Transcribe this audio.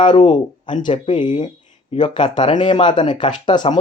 అని చెప్పి ఈ యొక్క తరణీమాతని కష్ట.